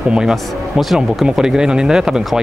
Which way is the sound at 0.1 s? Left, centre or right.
Centre.